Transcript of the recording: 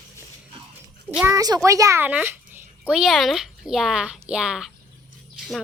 อย่าเฉาก๊วยอย่านะ ก๊วยอย่านะ อย่า อย่า มา